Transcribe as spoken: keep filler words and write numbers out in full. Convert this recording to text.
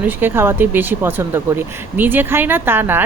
মানুষকে খাওয়াতে বেশি পছন্দ করি, নিজে খাই না তা না।